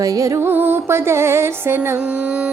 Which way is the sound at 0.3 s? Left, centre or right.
Right.